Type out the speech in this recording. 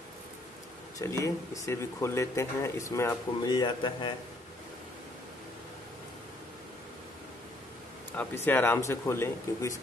चलिए इसे भी खोल लेते हैं। इसमें आपको मिल जाता है, आप इसे आराम से खोलें क्योंकि।